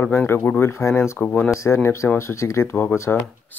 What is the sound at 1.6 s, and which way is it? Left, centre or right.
Speech, left.